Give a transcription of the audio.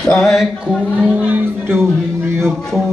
Tai kuidun jo.